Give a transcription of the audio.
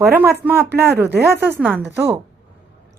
परमात्मा आपल्या हृदयातच नांदतो.